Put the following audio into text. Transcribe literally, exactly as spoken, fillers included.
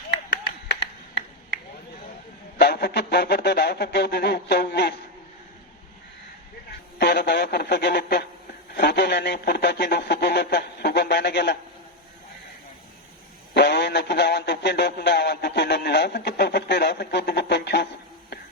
धावसंख्येत भर पडतो. धावसंख्या होती ती चोवीस. तेरा धावा खर्च केले त्या सुजल याने. पुढचा चेंडू सुजलचा शुभम बायना गेला. यावेळी नक्कीच अवांतर चेंडू असणार. अवांतर चेंडू, धावसंख्येत भर पडते. धावसंख्या होती ती पंचवीस.